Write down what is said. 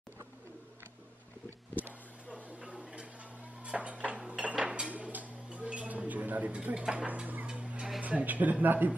总觉得哪里不对？总觉得哪里不。